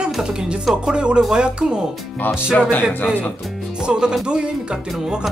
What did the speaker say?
べた時に、実はこれ俺和訳も調べてて、そうだからどういう意味かっていうのも分か。